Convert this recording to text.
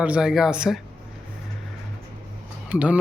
জায়গা আছে। ধন্যবাদ।